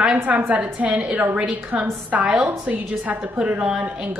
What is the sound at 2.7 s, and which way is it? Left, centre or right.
A woman's voice, right.